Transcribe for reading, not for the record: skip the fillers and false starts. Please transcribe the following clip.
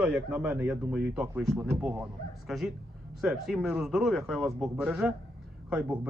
Як на мене, я думаю, і так вийшло непогано. Скажіть, все, всім миру, здоров'я, хай вас Бог береже, хай Бог береже.